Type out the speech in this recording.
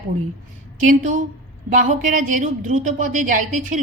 পড়ি। কিন্তু বাহকেরা যেরূপ দ্রুতপদে যাইতেছিল।